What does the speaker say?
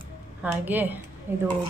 ಹಾಗೆ ಇದು.